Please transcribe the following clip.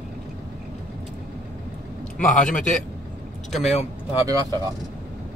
まあ初めてつけ麺を食べましたが。